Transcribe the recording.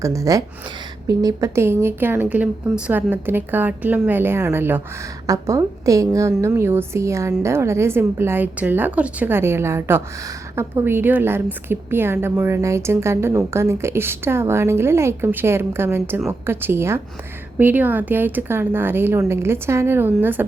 ക്കുന്നത്. പിന്നെ ഇപ്പോൾ തേങ്ങയ്ക്കാണെങ്കിലും ഇപ്പം സ്വർണത്തിനെക്കാട്ടിലും വിലയാണല്ലോ. അപ്പം തേങ്ങ ഒന്നും യൂസ് ചെയ്യാണ്ട് വളരെ സിമ്പിളായിട്ടുള്ള കുറച്ച് കറികളാണ് കേട്ടോ. അപ്പോൾ വീഡിയോ എല്ലാവരും സ്കിപ്പ് ചെയ്യാണ്ട് മുഴുവനായിട്ടും കണ്ട് നോക്കുക. നിങ്ങൾക്ക് ഇഷ്ടമാവുകയാണെങ്കിൽ ലൈക്കും ഷെയറും കമൻറ്റും ഒക്കെ ചെയ്യാം. വീഡിയോ ആദ്യമായിട്ട് കാണുന്ന ആരെങ്കിലും ഉണ്ടെങ്കിൽ ചാനൽ ഒന്ന്